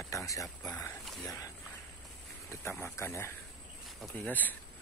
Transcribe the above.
Datang siapa, dia tetap makan ya. Oke guys.